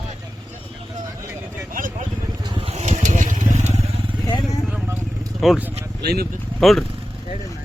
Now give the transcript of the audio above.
ನೋಡ್ರಿ ನೋಡ್ರಿ.